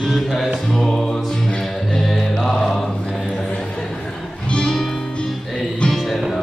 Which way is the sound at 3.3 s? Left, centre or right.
Centre.